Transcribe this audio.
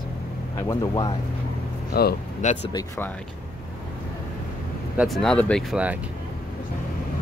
I wonder why. Oh, that's a big flag. That's another big flag.